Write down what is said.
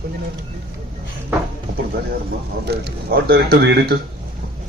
அப்புறம் வேறு யாருமா? Art director, editor.